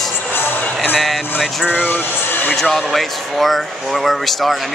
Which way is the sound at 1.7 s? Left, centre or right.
Left.